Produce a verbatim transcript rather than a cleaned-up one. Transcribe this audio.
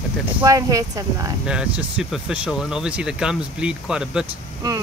But that's, It won't hurt him though. No, it's just superficial, and obviously the gums bleed quite a bit. Mm.